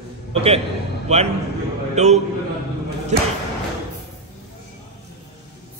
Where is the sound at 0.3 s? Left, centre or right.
Right.